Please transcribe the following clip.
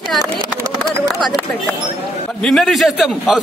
ఎవ్వరు కూడా వదిలిపెట్టారు. నిన్న తీసేస్తాం.